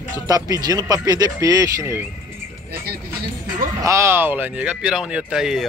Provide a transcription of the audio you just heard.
Tu tá pedindo pra perder peixe, nego. É aquele pequenininho que pegou? Aula, nego. A pirauneta aí,